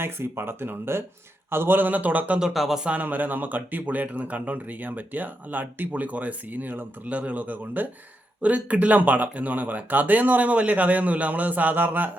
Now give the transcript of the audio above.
ഈ പടത്തിനുണ്ട്. അതുപോലെ തന്നെ തുടക്കം തൊട്ട് അവസാനം വരെ നമുക്ക് അടിപൊളിയായിട്ടിരുന്ന് കണ്ടുകൊണ്ടിരിക്കാൻ പറ്റിയ നല്ല അടിപൊളി കുറേ സീനുകളും ത്രില്ലറുകളും ഒക്കെ കൊണ്ട് ഒരു കിടിലം പടം എന്ന് വേണമെങ്കിൽ പറയാം. കഥയെന്ന് പറയുമ്പോൾ വലിയ കഥയൊന്നുമില്ല. നമ്മൾ സാധാരണ